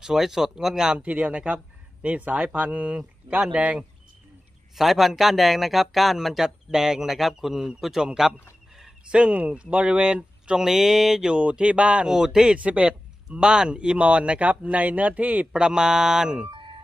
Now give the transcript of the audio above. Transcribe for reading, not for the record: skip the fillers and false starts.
สวยสดงดงามทีเดียวนะครับ นี่สายพันธุ์ก้านแดง สายพันธุ์ก้านแดงนะครับ ก้านมันจะแดงนะครับ คุณผู้ชมครับ ซึ่งบริเวณตรงนี้อยู่ที่บ้านหมู่ที่ 11 บ้านอีมอนนะครับ ในเนื้อที่ประมาณ